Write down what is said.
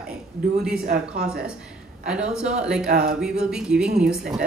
Do these courses, and also like we will be giving newsletters.